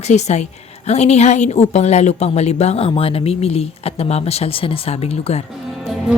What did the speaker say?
Magsaysay ang inihain upang lalo pang malibang ang mga namimili at namamasyal sa nasabing lugar.